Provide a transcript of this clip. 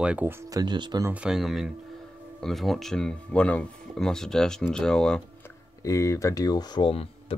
Lego fidget spinner thing. I mean, I was watching one of my suggestions earlier, a video from the